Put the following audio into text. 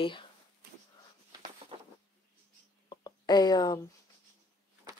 A.